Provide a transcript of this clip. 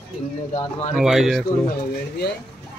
इनने दांत मारे। हाँ भाई, देख लो। दिया।